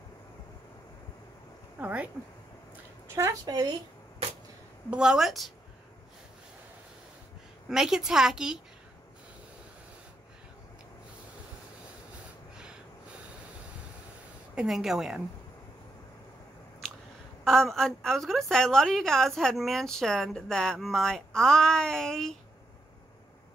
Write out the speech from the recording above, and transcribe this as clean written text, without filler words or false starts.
All right. Trash baby. Blow it. Make it tacky. And then go in. I was going to say, a lot of you guys had mentioned that my eye